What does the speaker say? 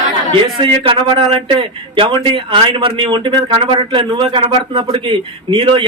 యేసయ్య కనబడాలంటే ఏమండి, ఆయన మరి నీ ఒంటి మీద కనబడట్లేదు, నువ్వే కనబడుతున్నప్పటికీ నీలో.